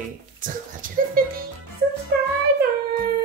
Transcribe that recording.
250 subscribers.